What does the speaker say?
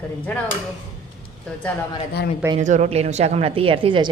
કરીને જણાવજો. તો ચાલો, અમારા ધાર્મિક ભાઈનું જો રોટલીનું શાક હમણાં તૈયાર થઈ જશે.